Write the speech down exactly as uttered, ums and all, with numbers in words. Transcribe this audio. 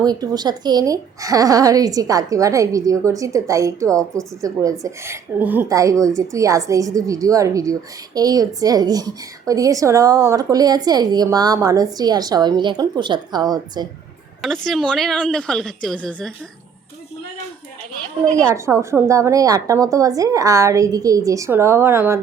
একটু প্রসাদ খেয়ে নিই। আর এই যে কাকিমারাই ভিডিও করছি তো তাই একটু অপ্রস্তুত পড়েছে, তাই বলছে তুই আসলেই শুধু ভিডিও আর ভিডিও, এই হচ্ছে আর কি। ওইদিকে সোনাও আমার কোলে আছে, আর এদিকে মা, মানশ্রী আর সবাই মিলে এখন প্রসাদ খাওয়া হচ্ছে। মানশ্রীর মনের আনন্দে ফল খাচ্ছে বসে বসে। ওই আট সন্ধ্যা মানে আটটা মতো বাজে। আর এইদিকে এই যে সোনা বাবার আমার।